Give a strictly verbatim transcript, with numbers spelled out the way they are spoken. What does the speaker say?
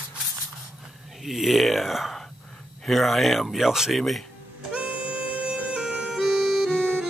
Yeah, here I am. Y'all see me?